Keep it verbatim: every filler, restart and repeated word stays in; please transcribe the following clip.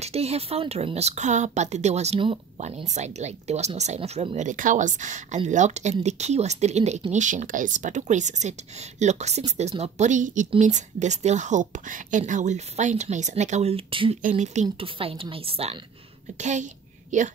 They have found Romeo's car, but there was no one inside. Like, there was no sign of Romeo. The car was unlocked and the key was still in the ignition, guys. But Grace said, look, since there's nobody, it means there's still hope, and I will find my son. Like, I will do anything to find my son. Okay? Yeah.